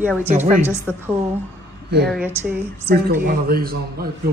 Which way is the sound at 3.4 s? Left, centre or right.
Right.